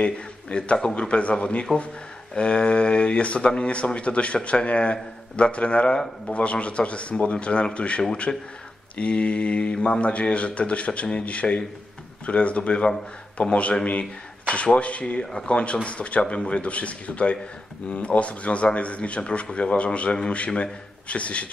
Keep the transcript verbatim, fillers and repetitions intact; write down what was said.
Taką grupę zawodników. Jest to dla mnie niesamowite doświadczenie dla trenera, bo uważam, że cały czas jestem młodym trenerem, który się uczy i mam nadzieję, że te doświadczenie dzisiaj, które zdobywam, pomoże mi w przyszłości. A kończąc, to chciałbym, mówię do wszystkich tutaj osób związanych ze Zniczem Pruszków, ja uważam, że my musimy wszyscy się